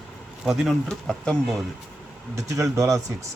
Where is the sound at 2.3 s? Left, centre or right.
Right.